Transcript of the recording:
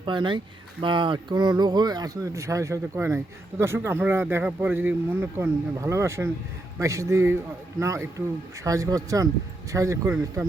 পায় নাই বা কোনো লোকও আসলে একটু সাহায্য সহায়তা করে নাই। তো দর্শক, আপনারা দেখার পরে যদি মনে করেন ভালোবাসেন বা যদি না একটু সাহায্য করতে চান, সাহায্য করেন।